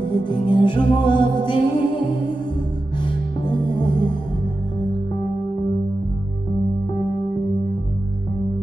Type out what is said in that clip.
Ingen ro av det.